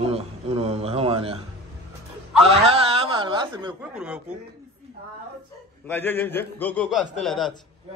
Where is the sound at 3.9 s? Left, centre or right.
Centre.